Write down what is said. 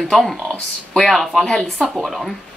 Om oss och i alla fall hälsa på dem.